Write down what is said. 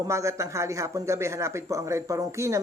Umaga, tanghali, hapon, gabi, hanapin po ang Red Parunquin.